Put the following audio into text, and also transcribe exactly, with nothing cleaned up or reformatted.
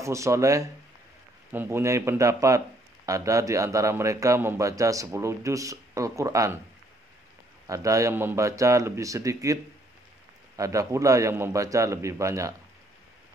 Sholeh mempunyai pendapat, ada di antara mereka membaca sepuluh juz Al-Quran. Ada yang membaca lebih sedikit, ada pula yang membaca lebih banyak.